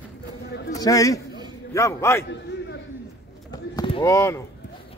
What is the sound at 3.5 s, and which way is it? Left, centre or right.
Basketball bounce, centre.